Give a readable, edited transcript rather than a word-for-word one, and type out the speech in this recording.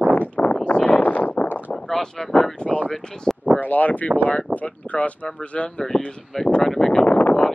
You'll see a cross member every 12 inches, where a lot of people aren't putting cross members in, they're trying to make a unibody.